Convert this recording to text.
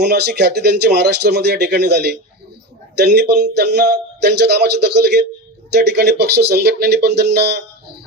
म्हणून अशी ख्याती त्यांची महाराष्ट्रामध्ये या ठिकाणी झाली. त्यांनी पण त्यांना त्यांच्या कामाची दखल घेत त्या ठिकाणी पक्ष संघटनेने पण त्यांना.